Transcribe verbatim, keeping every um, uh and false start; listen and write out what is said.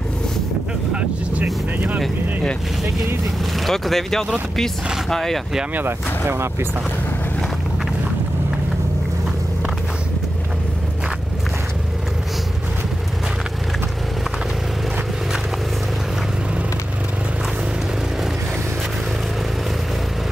I was just checking that. You have a good day. Yeah, yeah. Take it easy. Той къде е видял другата пис? А, е, я, я ми я дай. Е, она пис там.